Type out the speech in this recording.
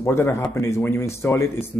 What's gonna happen is when you install it, it's